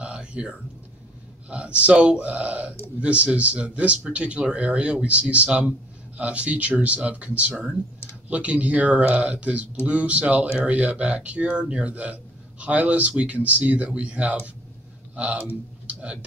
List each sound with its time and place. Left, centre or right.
0.0 s a sound: right
1.5 s a man's voice: right
15.9 s whispering: right